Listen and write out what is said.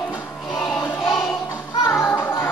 Hey, hey, ho.